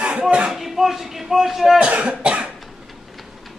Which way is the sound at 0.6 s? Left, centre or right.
Centre.